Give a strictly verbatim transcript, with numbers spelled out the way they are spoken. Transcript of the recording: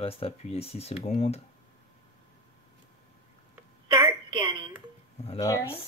Reste appuyé six secondes. Start scanning. Voilà,